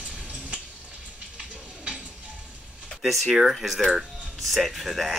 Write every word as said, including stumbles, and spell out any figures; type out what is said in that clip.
This here is their set for that.